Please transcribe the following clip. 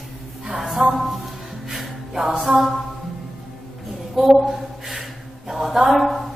다섯, 여섯, 일곱, 여덟.